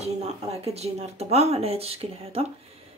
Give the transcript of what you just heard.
راه كتجينا رطبه على هذا الشكل هذا.